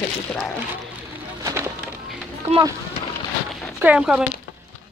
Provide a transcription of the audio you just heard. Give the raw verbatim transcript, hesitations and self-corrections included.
Today. Come on. Okay, I'm coming.